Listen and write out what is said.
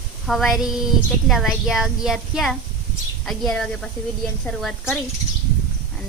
હવારી કેટલા વાગ્યા? 11 થયા. 11 વાગે પછી વિડીયોની શરૂઆત કરી.